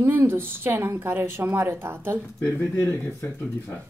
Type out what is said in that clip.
Imaginându-și scena în care își omoară tatăl, per vedere che effetto gli fa.